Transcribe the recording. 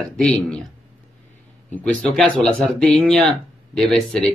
Sardegna. In questo caso la Sardegna deve essere